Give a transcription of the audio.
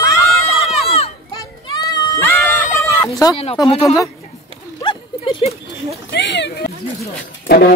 চাওঁ, মুখখন চাওঁ।